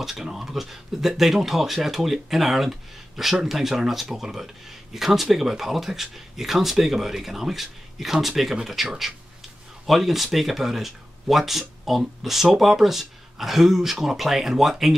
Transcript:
What's going on, because they don't talk. See, I told you, in Ireland, there's certain things that are not spoken about. You can't speak about politics, you can't speak about economics, you can't speak about the church. All you can speak about is what's on the soap operas and who's going to play in what English.